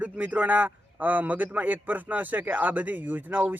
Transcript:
ખેડૂત મિત્રોના મગજમાં એક પ્રશ્ન હશે કે આ બધી યોજનાઓ.